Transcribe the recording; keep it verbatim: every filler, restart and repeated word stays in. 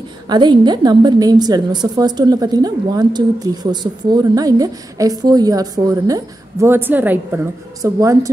அதை இங்கே நம்பர் நேம்ஸில் எழுதணும். ஸோ ஃபர்ஸ்ட் ஒன்றில் பார்த்தீங்கன்னா one two three four. So ஃபோர்னா இங்கே எஃப்ஓஇஆர் ஃபோர்னு வேர்ட்ஸில் ரைட் பண்ணணும். So one.